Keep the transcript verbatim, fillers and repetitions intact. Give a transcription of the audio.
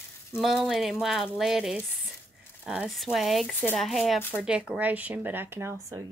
Mullein and wild lettuce uh, swags that I have for decoration, but I can also